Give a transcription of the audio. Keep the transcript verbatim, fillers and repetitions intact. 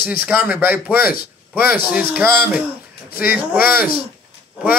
She's coming, babe. Push. Push. She's coming. She's push. Push.